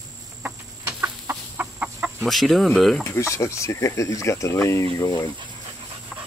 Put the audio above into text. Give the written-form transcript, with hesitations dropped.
What's she doing, Boo? Boo's so serious. He's got the lean going.